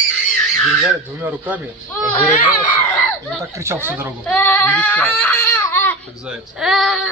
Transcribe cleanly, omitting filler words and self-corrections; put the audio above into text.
Держали двумя руками, он вырывался и вот так кричал всю дорогу. Верещал, как заяц.